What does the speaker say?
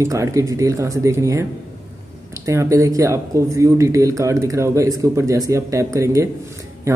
Card की detail कहाँ से देखनी है। तो यहाँ पे देखिए आपको view detail card दिख रहा होगा, इसके ऊपर जैसे ही आप टैप करेंगे यहाँ।